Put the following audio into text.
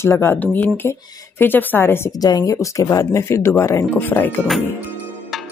लगा दूंगी इनके। फिर जब सारे सिक जाएंगे उसके बाद मैं फिर दोबारा इनको फ्राई करूँगी।